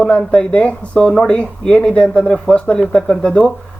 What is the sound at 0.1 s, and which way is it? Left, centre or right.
Speech, left.